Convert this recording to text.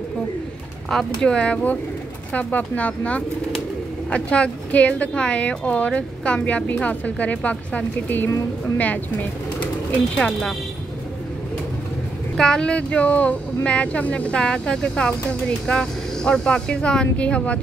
को अब जो है वो सब अपना अपना अच्छा खेल दिखाएं और कामयाबी हासिल करें पाकिस्तान की टीम मैच में इंशाअल्लाह। कल जो मैच हमने बताया था कि साउथ अफ्रीका और पाकिस्तान की हवा।